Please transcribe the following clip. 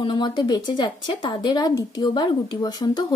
কোনো মতে বেঁচে যাচ্ছে, তাদের আর দ্বিতীয়বার গুটি বসন্ত।